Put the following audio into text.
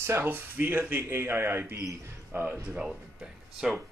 Itself via the AIIB Development Bank. So.